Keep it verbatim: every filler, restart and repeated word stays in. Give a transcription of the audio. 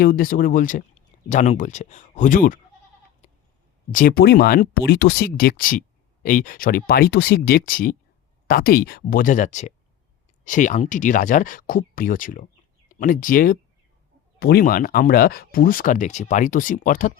উদ্দেশ্য করে বলছে? জানক বলছে, হুজুর, যে পরিমাণ পরিতোষিক দেখছি, এই সরি পারিতোষিক দেখছি, তাতেই বোঝা যাচ্ছে সেই আংটিটি রাজার খুব প্রিয় ছিল। মানে যে পরিমাণ আমরা পুরস্কার দেখছি, পারিতোষিক অর্থাৎ।